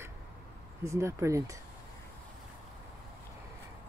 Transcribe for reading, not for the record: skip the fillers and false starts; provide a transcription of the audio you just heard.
Isn't that brilliant?